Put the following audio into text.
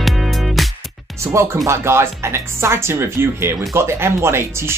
So welcome back guys, an exciting review here. We've got the M180